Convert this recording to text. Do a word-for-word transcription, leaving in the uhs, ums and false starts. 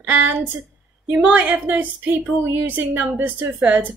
And you might have noticed people using numbers to refer to